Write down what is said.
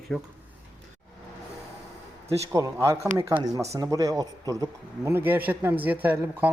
Yok. Dış kolun arka mekanizmasını buraya oturtturduk. Bunu gevşetmemiz yeterli. Bu.